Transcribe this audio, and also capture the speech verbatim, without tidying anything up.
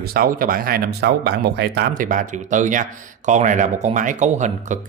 Sáu cho bản hai năm sáu, bản một hai tám thì ba triệu tư nha. Con này là một con máy cấu hình cực.